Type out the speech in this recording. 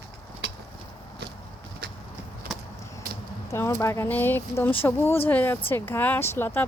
তো আমার বাগানে একদম সবুজ হয়ে যাচ্ছে, ঘাস লতা।